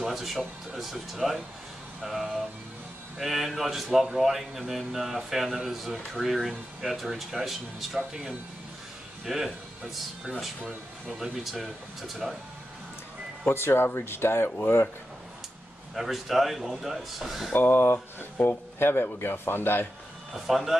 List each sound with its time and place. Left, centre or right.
0.0 s speech: centre
12.2 s speech: centre
13.5 s speech: left
15.9 s speech: centre
17.6 s speech: left
20.3 s speech: centre